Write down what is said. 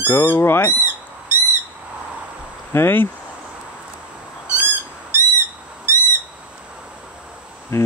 Girl, all right? Hey?